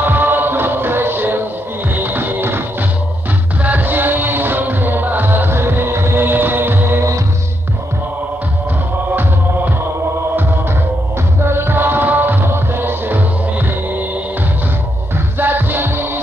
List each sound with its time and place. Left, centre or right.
0.0 s music: right
3.6 s music: right
11.4 s music: right
15.3 s music: right